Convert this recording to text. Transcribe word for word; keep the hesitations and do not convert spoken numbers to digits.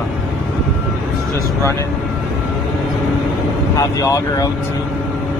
Let's just run it. Have the auger out too.